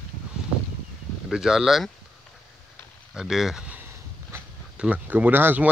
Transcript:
Ada jalan, ada kemudahan semua.